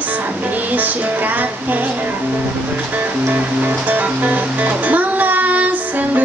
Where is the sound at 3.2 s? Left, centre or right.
Right.